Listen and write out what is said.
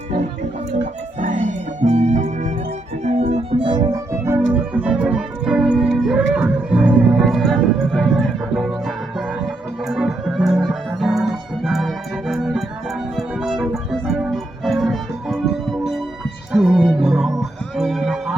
Сумно, сумно.